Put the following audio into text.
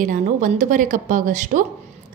ನಾನು 1.5 ಕಪ್ಪಾಗಷ್ಟು.